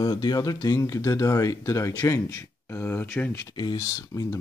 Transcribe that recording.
The other thing that I changed is in the